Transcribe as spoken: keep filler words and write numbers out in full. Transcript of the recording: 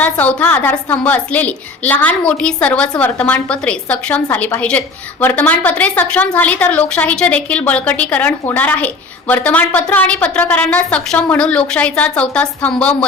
चौथा आधारस्तंभ असलेली लहान मोठी सर्वच वर्तमानपत्रे सक्षम झाली पाहिजेत. वर्तमानपत्रे सक्षम झाली तर लोकशाहीचे देखील बळकटीकरण होणार आहे. वर्तमानपत्र आणि पत्रकारांना सक्षम म्हणून लोकशाहीचा चौथा स्तंभ.